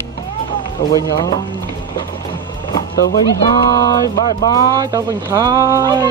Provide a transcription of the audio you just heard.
ទៅវិញហើយទៅវិញហើយបាយបាយទៅវិញហើយ។